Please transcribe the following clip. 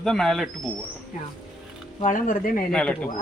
മേലെ ഇട്ട് പോവുക. വളം വെറുതെ മേലെ. മേലെ ഇട്ട്.